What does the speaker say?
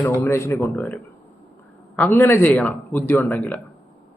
നോമിനേഷനിൽ കൊണ്ടുവരും. അങ്ങനെ ചെയ്യണം ബുദ്ധി ഉണ്ടെങ്കിൽ.